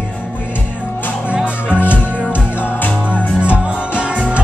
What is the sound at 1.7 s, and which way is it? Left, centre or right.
Music, left.